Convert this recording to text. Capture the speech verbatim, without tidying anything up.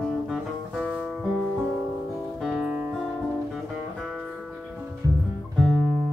(no speech)